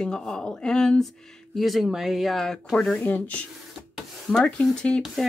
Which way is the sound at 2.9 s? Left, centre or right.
Left.